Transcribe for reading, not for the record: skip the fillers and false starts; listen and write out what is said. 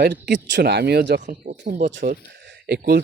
ভয়ের কিচ্ছু না। আমিও যখন প্রথম বছর এই কুল।